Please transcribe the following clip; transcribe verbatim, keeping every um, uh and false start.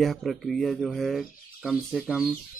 यह प्रक्रिया जो है कम से कम।